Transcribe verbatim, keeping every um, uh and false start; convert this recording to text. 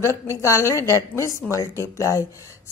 Product निकालना है, that means multiply.